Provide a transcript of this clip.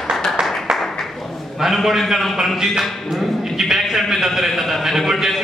भानुगौड़, इनका नाम परमजीत है। इनकी बैक साइड में दर्द रहता था। मैंने जैसे।